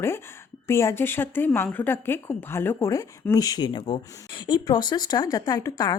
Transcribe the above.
পেঁয়াজের সাথে মাংসটাকে খুব ভালো করে মিশিয়ে নেব। এই প্রসেসটা যাতে একটু তাড়াতাড়ি।